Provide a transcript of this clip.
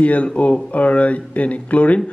CLORINE, chlorine.